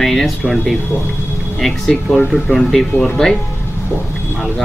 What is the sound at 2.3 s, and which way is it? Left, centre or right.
Speech, centre.